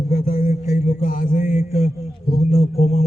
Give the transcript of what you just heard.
अपघातात काही लोक आजही एक रुग्ण कोमा.